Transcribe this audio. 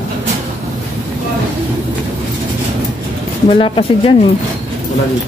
Wala kasi dyan eh. Wala dito.